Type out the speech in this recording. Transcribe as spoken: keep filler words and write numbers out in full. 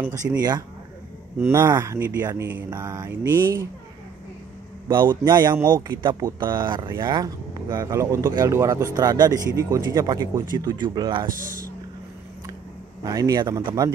Ke sini ya. Nah, ini dia nih. Nah, ini bautnya yang mau kita putar ya. Kalau untuk L dua ratus Strada di sini kuncinya pakai kunci tujuh belas. Nah, ini ya teman-teman.